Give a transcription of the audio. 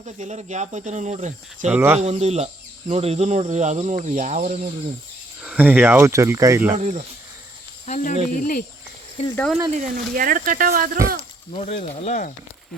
ಎಲ್ಲಾರ ಗ್ಯಾಪ್ ಐತೆ ನೋಡ್ರಿ. ಅಲ್ವಾ? ಒಂದು ಇಲ್ಲ ನೋಡ್ರಿ. ಇದು ನೋಡ್ರಿ, ಅದು ನೋಡ್ರಿ, ಯಾವರ ನೋಡ್ರಿ ನೀವು. ಯಾವ ಚೊಲ್ಕಾಯಿ ಇಲ್ಲ. ನೋಡ್ರಿ ಇದು. ಅಲ್ಲಿ ನೋಡಿ, ಇಲ್ಲಿ ಇಲ್ಲಿ ಡೌನ್ ಅಲ್ಲಿ ಇದೆ ನೋಡಿ. ಎರಡು ಕಟಾವ್ ಆದ್ರೂ. ನೋಡ್ರಿ ಇದು ಅಲ್ಲ.